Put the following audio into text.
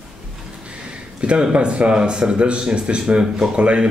Witamy Państwa serdecznie. Jesteśmy po kolejnym